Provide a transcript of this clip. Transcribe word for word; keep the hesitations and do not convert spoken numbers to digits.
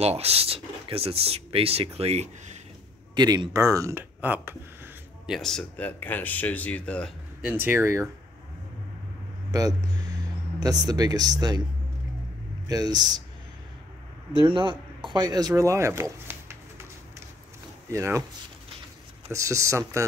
Lost, because it's basically getting burned up. Yeah, so that kind of shows you the interior. But that's the biggest thing, is they're not quite as reliable. You know, that's just something.